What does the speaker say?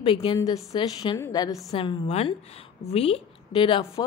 Begin the session, that is SEM1. We did our